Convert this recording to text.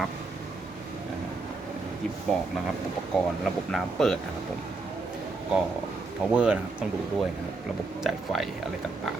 ที่บอกนะครับ อุปกรณ์ระบบน้ำเปิดนะครับผม ก็ power นะครับต้องดูด้วยนะครับ ระบบจ่ายไฟอะไรต่างๆ